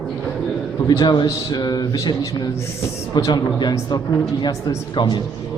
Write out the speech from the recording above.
Powiedziałeś, wysiedliśmy z pociągu w Białymstoku i miasto jest w komie.